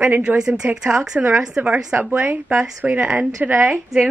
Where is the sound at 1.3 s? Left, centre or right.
Centre.